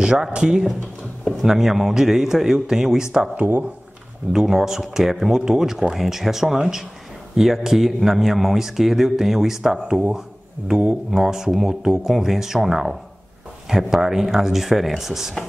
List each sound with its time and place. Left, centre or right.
0.0 s speech: centre
4.3 s a man's voice: centre